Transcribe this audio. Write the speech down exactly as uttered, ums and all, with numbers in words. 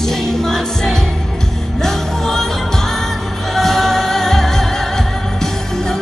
萬聲，亮過一晚月亮。